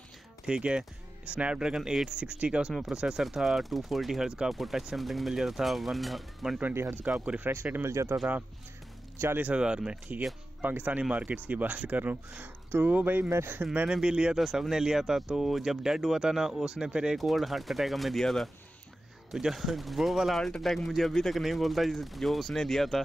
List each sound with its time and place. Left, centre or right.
0.5 s speech: centre
6.7 s speech: right
7.1 s speech: right
7.4 s speech: right
7.8 s speech: right
9.4 s speech: centre
13.3 s speech: right
13.8 s speech: centre
17.2 s speech: centre